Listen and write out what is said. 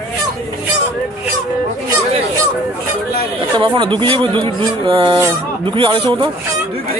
একটা বাফানো 2 KG, 2 KG 250 মতো।